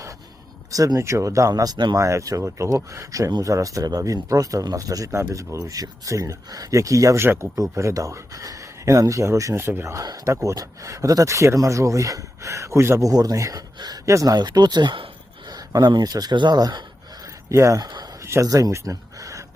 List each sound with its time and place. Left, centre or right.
0.7 s speech: right
2.0 s speech: right
9.6 s speech: right
9.9 s speech: right
13.0 s speech: right
13.7 s speech: right
14.0 s speech: right
14.3 s speech: right
15.4 s speech: right
17.5 s speech: right
17.7 s speech: right
18.2 s a sound: right
18.4 s speech: right
18.7 s a sound: right